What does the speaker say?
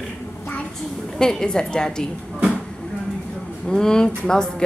Daddy. Is that Daddy? Smells good.